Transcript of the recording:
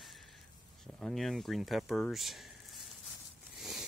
So onion, green peppers.